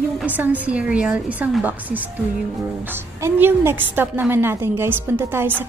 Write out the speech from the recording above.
Yung isang cereal, isang box is €2. And yung next stop naman natin guys, punta tayo sa